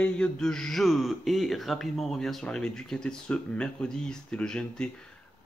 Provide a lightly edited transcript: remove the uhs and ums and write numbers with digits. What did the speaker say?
De jeu. Et rapidement, on revient sur l'arrivée du quintet de ce mercredi. C'était le GNT.